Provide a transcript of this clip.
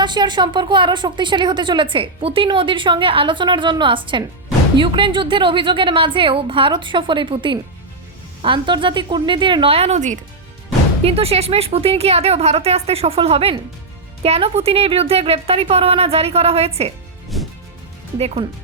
রাশিয়ার সম্পর্ক আরও শক্তিশালী হতে চলেছে। পুতিন মোদির সঙ্গে আলোচনার জন্য আসছেন। ইউক্রেন যুদ্ধের অভিযোগের মাঝেও ভারত সফরে পুতিন, আন্তর্জাতিক কূটনীতির নয়া নজির। কিন্তু শেষমেশ পুতিন কি আদৌ ভারতে আসতে সফল হবেন? কেন পুতিনের বিরুদ্ধে গ্রেপ্তারি পরোয়ানা জারি করা হয়েছে? দেখুন।